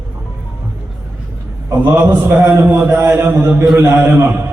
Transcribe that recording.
അല്ലാഹു സുബ്ഹാനഹു വ തആല മുദബ്ബിറുൽ ആലമാണ്.